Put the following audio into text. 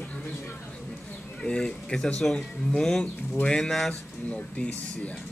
Que estas son muy buenas noticias.